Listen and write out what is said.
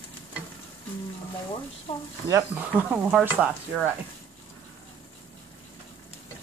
More sauce? Yep, more sauce. You're right.